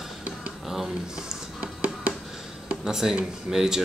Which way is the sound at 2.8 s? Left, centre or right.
Centre.